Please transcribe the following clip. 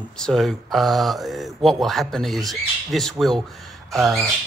So what will happen is this will